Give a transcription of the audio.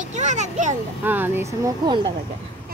ആ നീശമോക്കും ഉണ്ട് അതൊക്കെ.